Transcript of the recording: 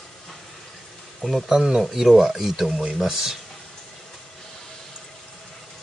このタンの色はいいと思います。